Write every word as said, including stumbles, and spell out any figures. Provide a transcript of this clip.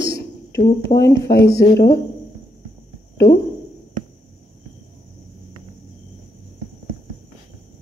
Two point five zero to.